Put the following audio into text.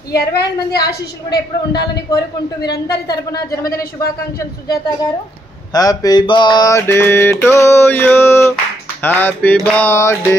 ఈ 65 మంది ఆశీస్సులు కూడా ఎప్పుడు ఉండాలని కోరుకుంటూ వీరందరి తరపున జన్మదిన శుభాకాంక్షలు సుజాత గారు. Happy birthday to you, happy birthday.